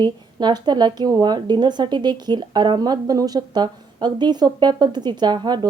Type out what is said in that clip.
नाश्त्याला किंवा डिनरसाठी देखील आरामात बनवू शकता. अगदी सोप्या पद्धतीचा हा.